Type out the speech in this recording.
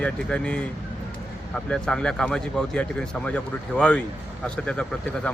या ठिकाणी आपल्या चांगल्या कामाची पावती या ठिकाणी समाजापुढे ठेवावी असं त्याचा प्रत्येकाचा.